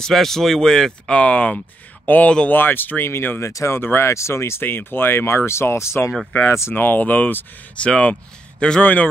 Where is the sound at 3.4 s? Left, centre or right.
Left.